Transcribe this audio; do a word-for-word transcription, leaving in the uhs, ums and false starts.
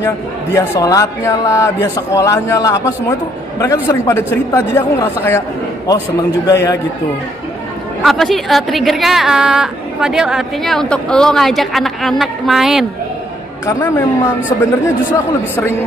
Dia sholatnya lah, dia sekolahnya lah, apa semua itu mereka tuh sering pada cerita. Jadi aku ngerasa kayak, oh seneng juga ya gitu. Apa sih uh, triggernya uh, Fadil, artinya untuk lo ngajak anak-anak main? Karena memang sebenarnya justru aku lebih sering.